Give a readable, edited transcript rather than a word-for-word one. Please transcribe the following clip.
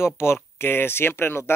Porque siempre nos dan.